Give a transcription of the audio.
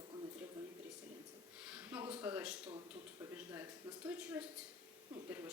Законные требования переселенцев. Могу сказать, что тут побеждает настойчивость, ну, в первую.